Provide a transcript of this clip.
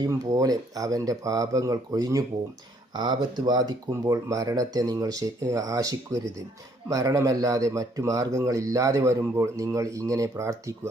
പോലെ അവന്റെ പാപങ്ങൾ കൊഴിഞ്ഞു പോവും. ആപത്ത് ബാധിക്കുമ്പോൾ മരണത്തെ നിങ്ങൾ ആശിക്കരുത്. മരണമല്ലാതെ മറ്റു മാർഗങ്ങളില്ലാതെ വരുമ്പോൾ നിങ്ങൾ ഇങ്ങനെ പ്രാർത്ഥിക്കുക.